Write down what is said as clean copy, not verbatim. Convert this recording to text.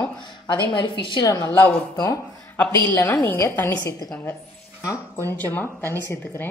அதே மாதிரி ஃபிஷ்ஷில் நல்லா ஒட்டும். அப்படி இல்லைன்னா நீங்கள் தண்ணி சேர்த்துக்கோங்க. நான் கொஞ்சமாக தண்ணி சேர்த்துக்கிறேன்.